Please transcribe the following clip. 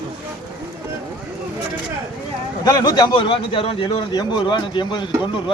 இதெல்லாம் 150 ரூபா, 160, 170, 180 ரூபா, 180, 190 ரூபா.